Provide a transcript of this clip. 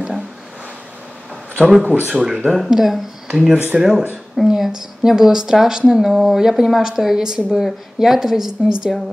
Да. Второй курс всего лишь, да? Да. Ты не растерялась? Нет. Мне было страшно, но я понимаю, что если бы я этого не сделала,